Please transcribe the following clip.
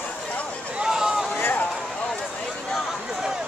Yeah. Oh, well, maybe not.